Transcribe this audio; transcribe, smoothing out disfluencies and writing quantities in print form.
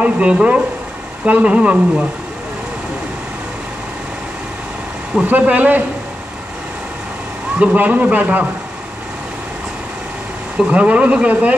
आज दे दो, कल नहीं मांगूंगा। उससे पहले जब गाड़ी में बैठा तो घर वालों से कहता है।